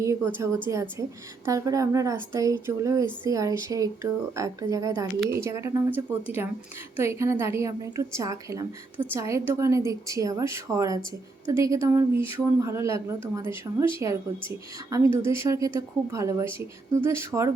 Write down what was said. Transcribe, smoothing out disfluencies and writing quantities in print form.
গোছাগুছি আছে। তারপরে আমরা রাস্তায় চলেও এসেছি, আর এসে একটু একটা জায়গায় দাঁড়িয়ে, এই জায়গাটার নাম হচ্ছে পতিরাম। তো এখানে দাঁড়িয়ে আমরা একটু চা খেলাম। তো চায়ের দোকানে দেখছি আবার সর আছে। তো দেখে তো আমার ভীষণ ভালো লাগলো, তোমাদের সঙ্গেও শেয়ার করছি। আমি দুধের সর খেতে খুব ভালোবাসি। দুধের সর।